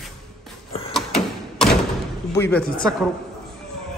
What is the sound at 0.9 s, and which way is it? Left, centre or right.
Thump, centre.